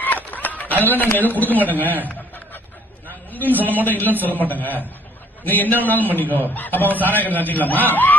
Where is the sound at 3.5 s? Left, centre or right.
Left.